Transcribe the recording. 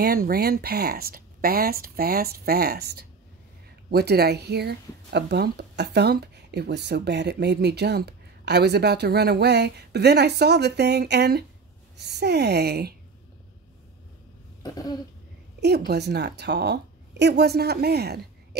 Ran, ran past, fast, fast, fast. What did I hear? A bump, a thump. It was so bad it made me jump. I was about to run away, but then I saw the thing and say, it was not tall. It was not mad.